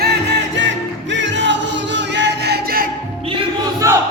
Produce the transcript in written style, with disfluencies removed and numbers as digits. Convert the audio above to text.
Yenecek, Firavun'u yenecek. Bir Musa.